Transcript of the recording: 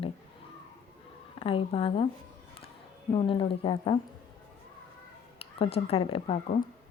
అవి బాగా నూనెలో ఉడికాక కొంచెం కరివేపాకు.